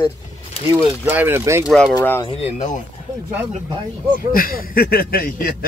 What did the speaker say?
He was driving a bank robber around. He didn't know it. Driving a bank robber? Yeah.